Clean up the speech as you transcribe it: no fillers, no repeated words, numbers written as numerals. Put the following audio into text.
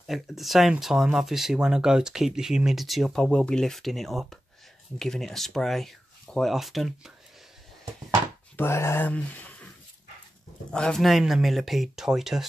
At the same time, obviously, when I go to keep the humidity up, I will be lifting it up and giving it a spray quite often. But I have named the millipede Titus.